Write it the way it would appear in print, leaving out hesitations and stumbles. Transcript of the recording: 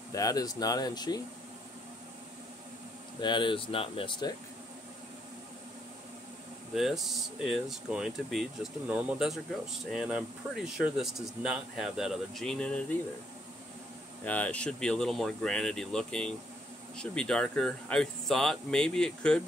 That is not Enchi. That is not Mystic. This is going to be just a normal Desert Ghost, and I'm pretty sure this does not have that other gene in it either. It should be a little more granity looking. Should be darker. I thought maybe it could.